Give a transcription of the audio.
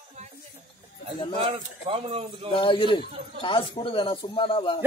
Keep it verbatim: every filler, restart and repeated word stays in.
இரு, காசு கூட வேணாம், சும்மானா வா.